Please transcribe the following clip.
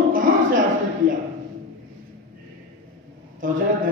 कहाँ से हासिल किया? तो हज़रत।